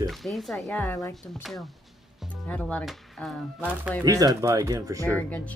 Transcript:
These, yeah, I liked them too. Had a lot of flavor. These I'd buy again for sure. Very good.